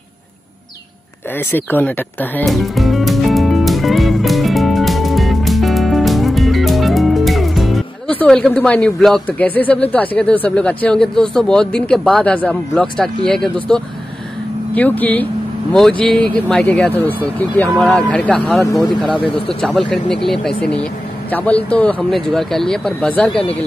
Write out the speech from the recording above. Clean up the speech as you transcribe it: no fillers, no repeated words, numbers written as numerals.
ऐसे कौन अटकता है। हेलो दोस्तों, welcome to my new blog. तो कैसे सब लोग, तो आशा करते हैं सब लोग अच्छे होंगे। तो दोस्तों बहुत दिन के बाद आज हम ब्लॉग स्टार्ट किए हैं कि दोस्तों, क्योंकि मौजी मायके गया था दोस्तों, क्योंकि हमारा घर का हालत बहुत ही खराब है दोस्तों। चावल खरीदने के लिए पैसे नहीं है। चावल तो हमने जुगाड़ कर लिया, पर बाजार करने के लिए।